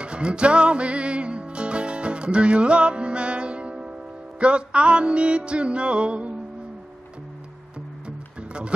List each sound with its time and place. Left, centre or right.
0.0 s music: right
8.4 s music: right